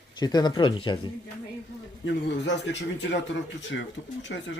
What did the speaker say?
Чи ти на природній тязі? Ні, ну зараз, якщо вентилятор включив, то виходить вже.